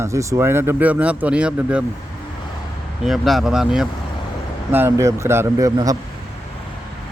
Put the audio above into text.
สวยๆนะเดิมๆนะครับ ตัวนี้ครับเดิมๆนี่ครับหน้าประมาณนี้ครับ หน้าเดิมๆกระดาษเดิมๆนะครับ